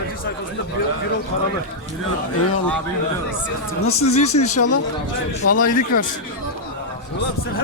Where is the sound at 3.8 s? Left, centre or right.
Centre.